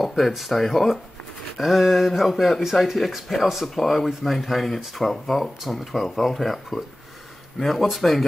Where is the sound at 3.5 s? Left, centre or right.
Centre.